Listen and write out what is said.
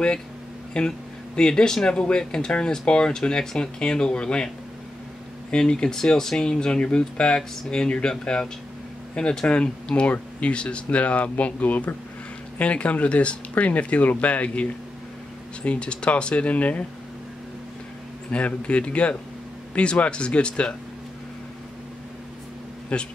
Wick, and the addition of a wick can turn this bar into an excellent candle or lamp. And you can seal seams on your boots packs and your dump pouch, and a ton more uses that I won't go over. And it comes with this pretty nifty little bag here. So you can just toss it in there and have it good to go. Beeswax is good stuff. There's